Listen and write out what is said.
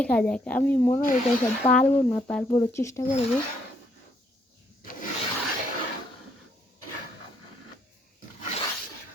দেখা যাক, আমি মনে হয় এটা পারবো না, তারপরও চেষ্টা করবো।